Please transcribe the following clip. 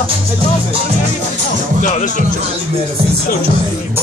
No, there's no chocolate. No chocolate.